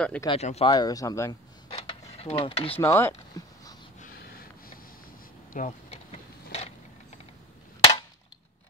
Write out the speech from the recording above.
Starting to catch on fire or something. What? You smell it? No.